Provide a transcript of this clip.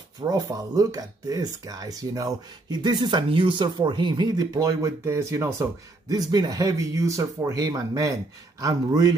profile. Look at this, guys. You know, this is a user for him. He deployed with this, you know, so this has been a heavy user for him. And man, I'm really